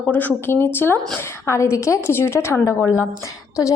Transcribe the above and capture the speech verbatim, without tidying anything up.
করে শুকিয়ে নিচ্ছিলাম, আর এদিকে খিচুড়িটা ঠান্ডা করলাম। তো।